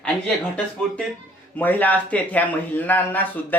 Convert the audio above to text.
आणि जे घटस्फोटित महिला असते त्या महिलांना सुद्धा.